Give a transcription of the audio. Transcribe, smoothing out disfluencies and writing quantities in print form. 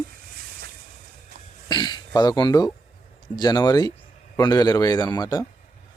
11 జనవరి 2025 అనమాట.